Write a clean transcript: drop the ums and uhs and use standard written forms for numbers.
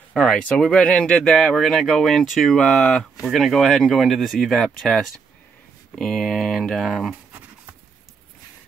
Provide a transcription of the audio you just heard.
Alright, so we went ahead and did that. We're gonna go ahead and go into this evap test, and